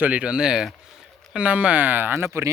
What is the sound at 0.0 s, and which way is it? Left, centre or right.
Speech, right.